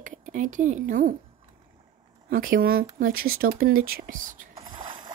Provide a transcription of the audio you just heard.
I didn't know. Okay, well, let's just open the chest.